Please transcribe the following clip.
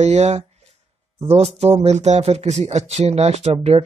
है। दोस्तों मिलते हैं फिर किसी अच्छी नेक्स्ट अपडेट।